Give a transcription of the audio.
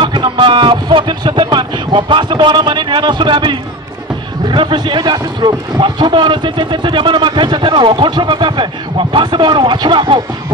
Number 14 hyɛ man wɔpaase bɔɔl no ama ne nua no nso daabi. Referee agya asesoro wato bɔɔl no tentententen deɛ ma no ma kan hyɛ no wɔ control pɛpɛpɛ, wapaase bɔɔl no, watwe baako.